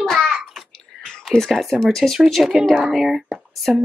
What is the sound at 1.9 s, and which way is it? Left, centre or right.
Speech, centre.